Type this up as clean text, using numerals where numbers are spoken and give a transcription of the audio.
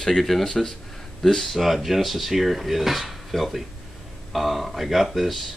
Sega Genesis. This Genesis here is filthy. I got this.